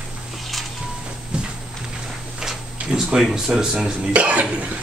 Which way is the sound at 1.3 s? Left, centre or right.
Centre.